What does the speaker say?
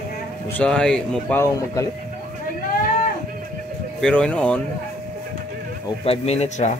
Usahay mo paong magkalit. Pero noon, o 5 minutes ra.